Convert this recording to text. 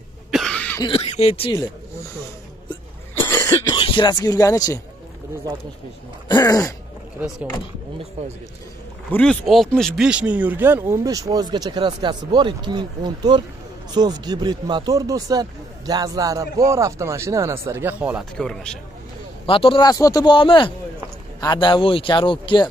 Necha yili? Краска yurganichi? 165 ming. Краска 15 foizgacha. 165 ming yurgan, 15 foizgacha краска si bor, 2014 Sons gibrid motor, do'stlar, gazlari bor avtomashina, mana sizlarga holati ko'rinishi. Motorda расход i bormi? Ходовой, коробка.